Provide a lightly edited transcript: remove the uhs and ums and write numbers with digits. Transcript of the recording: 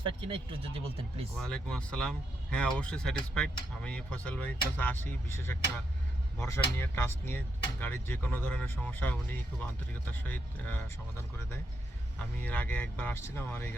কিনা একটু যদি বলতেন প্লিজ। ওয়ালাইকুম আসসালাম। হ্যাঁ, অবশ্যই স্যাটিসফাইড। আমি ফয়সাল ভাইয়ের কাছে আসি বিশেষ একটা ভরসা নিয়ে, ট্রাস্ট নিয়ে। গাড়ির যে কোনো ধরনের সমস্যা উনি খুব আন্তরিকতার সহিত সমাধান করে দেয়। আমি এর আগে একবার আসছিলাম আমার এই।